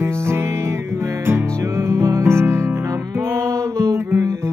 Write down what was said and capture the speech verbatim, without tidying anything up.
See you, Angeles, and I'm all over it.